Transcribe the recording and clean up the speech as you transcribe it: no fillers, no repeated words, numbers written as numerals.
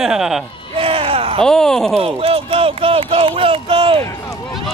Yeah! Oh! Go, Will, go, go, go, Will, go!